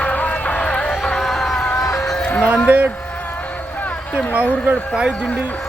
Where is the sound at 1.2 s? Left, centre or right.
Centre.